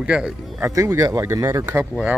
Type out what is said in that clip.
I think we got like another couple of